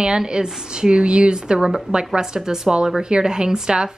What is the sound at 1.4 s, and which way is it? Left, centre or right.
A woman's voice, right.